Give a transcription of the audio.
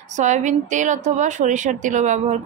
Soybean তেল অথবা সরিষার তেলও ব্যবহার।